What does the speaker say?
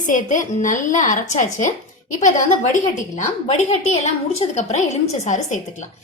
சேர்த்து நல்லா அரைச்சாச்சு. இப்போ இதை வந்து வடிகட்டிக்கலாம். வடிகட்டி எல்லாம் முடிச்சதுக்கு அப்புறம் எலுமிச்சை சாறு சேர்த்துக்கலாம்.